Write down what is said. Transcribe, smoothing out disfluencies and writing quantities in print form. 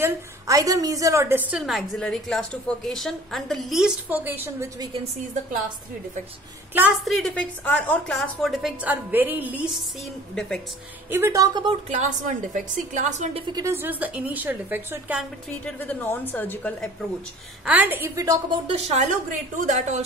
Either mesial or distal maxillary class 2 furcation, and the least furcation which we can see is the class 3 defects. Class 3 defects are, or class 4 defects are very least seen defects. If we talk about class 1 defects, see, class 1 defect is just the initial defect, so it can be treated with a non-surgical approach. And if we talk about the shallow grade 2, that also